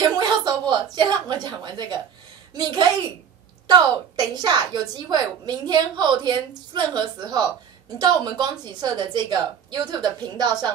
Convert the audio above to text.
节目要收播，先让我讲完这个。你可以到等一下有机会，明天、后天任何时候，你到我们光启社的这个 YouTube 的频道上。